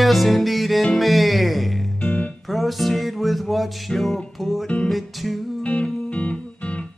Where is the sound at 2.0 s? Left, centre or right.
Left.